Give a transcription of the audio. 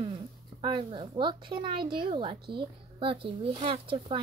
Arlo, what can I do, Lucky? Lucky, we have to find.